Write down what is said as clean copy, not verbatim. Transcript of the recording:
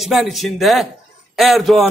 Seçmen içinde Erdoğan.